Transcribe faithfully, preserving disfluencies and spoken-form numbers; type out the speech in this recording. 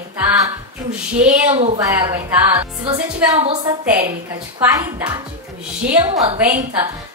Aguentar, que o gelo vai aguentar. Se você tiver uma bolsa térmica de qualidade, que o gelo aguenta,